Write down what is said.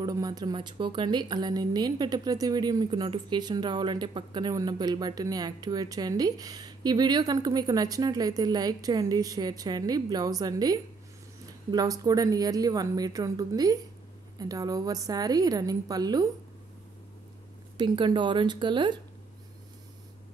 మాత్రం మర్చిపోకండి. అలానే నేను పెట్టే ప్రతి వీడియో మీకు నోటిఫికేషన్ రావాలంటే పక్కనే ఉన్న బెల్ బటన్ని యాక్టివేట్ చేయండి. ఈ వీడియో కనుక మీకు నచ్చినట్లయితే లైక్ చేయండి, షేర్ చేయండి. బ్లౌజ్ అండి, బ్లౌజ్ కూడా నియర్లీ 1 మీటర్ ఉంటుంది. And all over sari running pallu, pink and orange colour.